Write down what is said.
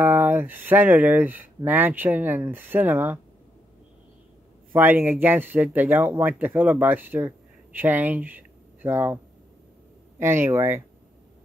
Senators Manchin and Sinema fighting against it. They don't want the filibuster changed. So, anyway.